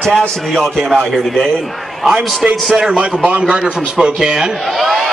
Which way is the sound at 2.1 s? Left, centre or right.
Right.